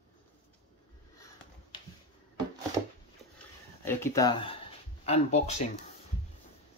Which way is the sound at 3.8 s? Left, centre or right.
Centre.